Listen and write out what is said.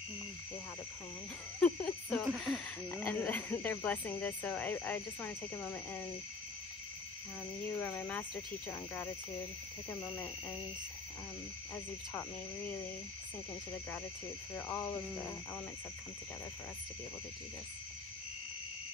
They had a plan. So, and they're blessing this. So I just want to take a moment, and you are my master teacher on gratitude. Take a moment and, as you've taught me, really sink into the gratitude for all of the elements that have come together for us to be able to do this.